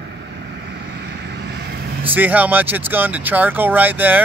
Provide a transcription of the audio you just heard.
See how much it's gone to charcoal right there?